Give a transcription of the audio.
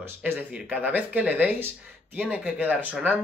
Es decir, cada vez que le deis, tiene que quedar sonando.